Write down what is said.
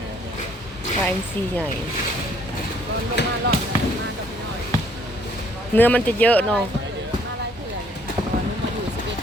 ปลาอินทรีใหญ่ เนื้อมันจะเยอะเนาะ มาหลายเทื่อ มาอยู่ 11